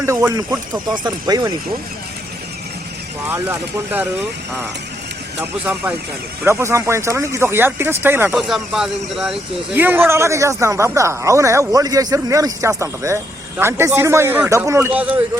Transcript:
అంటే వాళ్ళని కొట్టి తోస్తారు భయం నీకు? వాళ్ళు అనుకుంటారు డబ్బు సంపాదించాలి, డబ్బు సంపాదించాలని ఇది ఒక యాక్టింగ్ స్టైల్ డబ్బు అంటారు. సంపాదించడానికి చేసే ఏం కూడా అలాగే చేస్తాను అప్పుడు. అవునా, వాళ్ళు చేశారు నేను చేస్తా ఉంటది. అంటే సినిమా హీరోలు డబ్బులు కోసం.